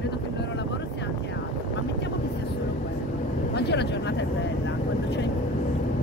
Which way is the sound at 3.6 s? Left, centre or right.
Left.